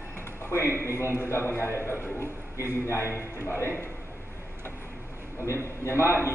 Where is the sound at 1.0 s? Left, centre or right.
Right.